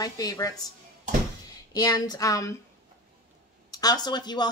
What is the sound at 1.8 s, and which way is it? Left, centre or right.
Speech, centre.